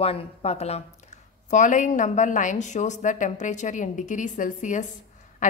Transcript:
1 பார்க்கலாம். Following number line shows the temperature in degree Celsius.